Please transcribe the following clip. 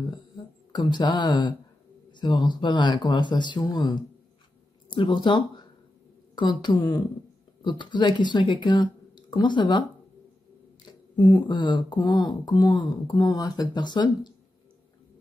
Comme ça, ça ne rentre pas dans la conversation. Et pourtant, quand on pose la question à quelqu'un, comment ça va? Ou comment va cette personne?